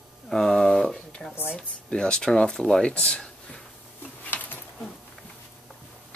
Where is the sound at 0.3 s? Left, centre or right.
Centre.